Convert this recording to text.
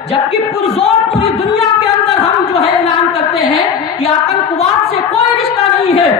जबकि पुरजोर पूरी दुनिया के अंदर हम जो है ऐलान करते हैं कि आतंकवाद से कोई रिश्ता नहीं है।